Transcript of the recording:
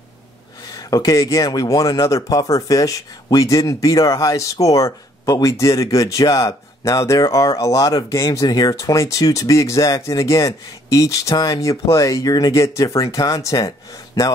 Okay, again, we won another pufferfish. We didn't beat our high score, but we did a good job. Now, there are a lot of games in here, 22 to be exact, and again, each time you play, you're going to get different content. Now,